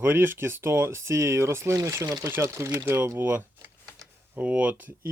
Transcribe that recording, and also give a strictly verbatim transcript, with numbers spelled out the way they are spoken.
Горішки з, то, з цієї рослини, що на початку відео була. От.